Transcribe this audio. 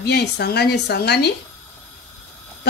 Bien, esangani, esangani.